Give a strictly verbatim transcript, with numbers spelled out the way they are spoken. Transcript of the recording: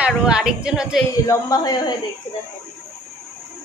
আর ও আরেকজন হচ্ছে এই লম্বা হয়ে হয়ে দেখছে, দেখো।